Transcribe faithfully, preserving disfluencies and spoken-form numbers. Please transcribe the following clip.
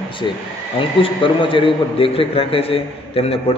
છે. અંકુશ કર્મચારીઓ પર દેખરેખ રાખે છે, તેમને.